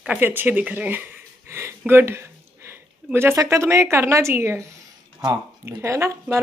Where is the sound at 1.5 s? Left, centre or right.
Right.